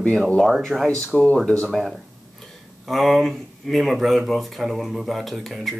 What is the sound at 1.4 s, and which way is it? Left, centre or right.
Speech, centre.